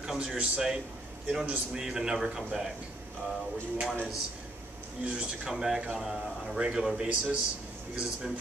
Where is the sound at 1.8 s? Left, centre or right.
Centre.